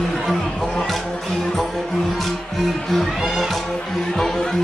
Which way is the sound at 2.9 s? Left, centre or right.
Centre.